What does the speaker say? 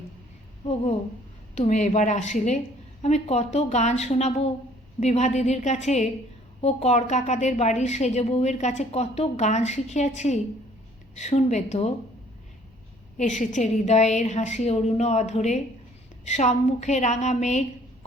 ওগো, তুমি এবার আসিলে আমি কত গান শোনাবো বিভা দিদির কাছে ও কর কাকাদের বাড়ির সেজ বউয়ের কাছে কত গান শিখিয়াছি, শুনবে তো? এসেছে হৃদয়ের হাসি অরুণ অধরে, সম্মুখে রাঙা মেঘ।